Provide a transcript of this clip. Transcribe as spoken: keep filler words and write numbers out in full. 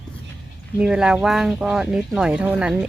มีเวลาว่างก็นิดหน่อยเท่านั้น